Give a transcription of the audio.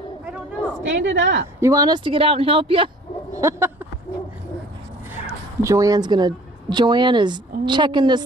I don't know. Stand it up. You want us to get out and help you? Joanne is checking this